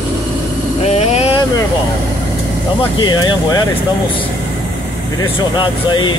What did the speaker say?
É, meu irmão, estamos aqui em Anhanguera, estamos direcionados aí.